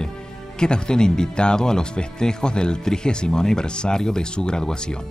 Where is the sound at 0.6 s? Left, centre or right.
Centre.